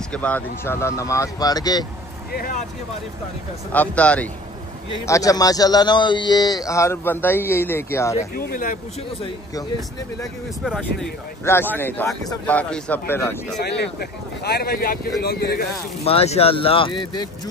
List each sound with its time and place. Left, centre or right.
0.1 s a man's voice: centre
2.3 s speech: left
3.7 s a man's voice: centre
8.2 s speech: left
10.6 s a man's voice: centre
13.6 s speech: left
16.0 s speech: left